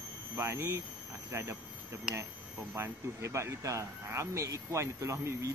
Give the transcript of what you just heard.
Sebab ni kita ada kita punya pembantu hebat kita, Amir Ikhwan, dia tolong ambil.